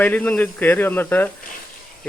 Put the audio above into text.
വയലിൽ നിന്ന് കയറി വന്നിട്ട്.